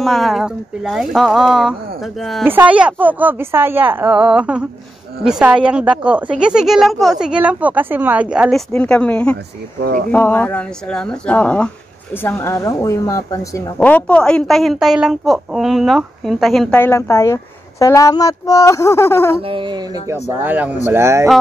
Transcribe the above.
Itong pilay. Oo. Taga Bisaya po ko, Bisaya. Oo. Bisayang dako. Sige, sige lang po, sige lang po kasi mag-alis din kami. Ah, sige po. Sige, Oo. maraming salamat. Sa isang araw o yung mapansin ako. Opo, hintay-hintay lang po. No? Hintay-hintay lang tayo. Salamat po. Ano yung bahalang malay.